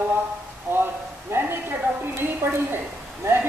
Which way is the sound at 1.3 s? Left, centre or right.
Right.